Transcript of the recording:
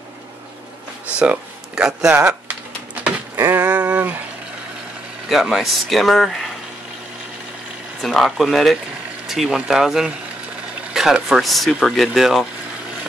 So, got that, and got my skimmer. It's an Aquamedic T1000. Cut it for a super good deal.